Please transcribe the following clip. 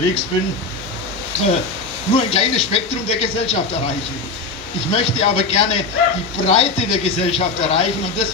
Unterwegs bin, nur ein kleines Spektrum der Gesellschaft erreiche. Ich möchte aber gerne die Breite der Gesellschaft erreichen und das.